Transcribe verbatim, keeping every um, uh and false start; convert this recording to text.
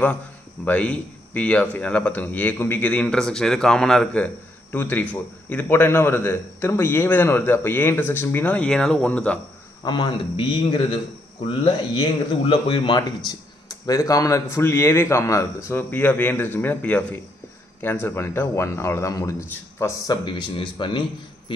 By P of ஏ. நல்லா பார்த்துக்கோங்க, ஏக்கும் பிக்கு எது இன்டர்செக்ஷன் எது காமனாக இருக்குது? Two three four. இது போட்டால் என்ன வருது? திரும்ப ஏவே தானே வருது. அப்போ ஏ இன்டர்செக்ஷன் பினாலும் ஏனாலும் ஒன்று தான். ஆமாம், இந்த பிங்கிறதுக்குள்ளே ஏங்கிறது உள்ளே போய் மாட்டிக்கிச்சு. இப்போ எது காமனாக இருக்குது? ஃபுல் ஏவே காமனாக இருக்குது. So P of A intersection Bina P of A cancel பண்ணிட்டா ஒன், அவ்வளோதான், முடிஞ்சிச்சு. First sub division use பண்ணி.